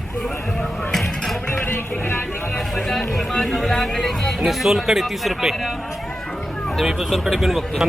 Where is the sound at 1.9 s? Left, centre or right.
Left.